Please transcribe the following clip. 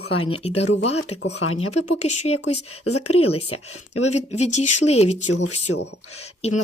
Кохання і дарувати кохання. А ви поки що якось закрилися, ви відійшли від цього всього. І в